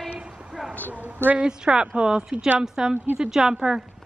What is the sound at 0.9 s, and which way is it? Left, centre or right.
Speech, right.